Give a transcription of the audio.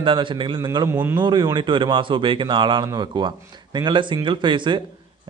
എന്താണെന്ന് വെച്ചിട്ടുണ്ടെങ്കിൽ നിങ്ങൾ 300 യൂണിറ്റ് ഒരു മാസം ഉപയോഗിക്കുന്ന ആളാണെന്ന് വെക്കുക. നിങ്ങളുടെ സിംഗിൾ ഫേസ്